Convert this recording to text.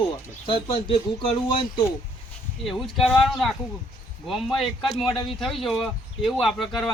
સરપંચ ભેગું કરવું હોય ને તો. એવું જ કરવાનું ને, આખું ગામમાં એક જ મોડવી થઈ જવો એવું આપણે કરવાનું.